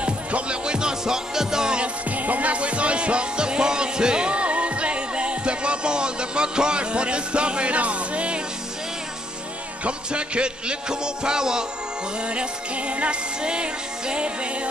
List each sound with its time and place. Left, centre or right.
0.0 s music: right; by 1.7 s centre
2.0 s music: right
4.3 s music: right
9.8 s music: right
12.3 s music: right
13.4 s music: right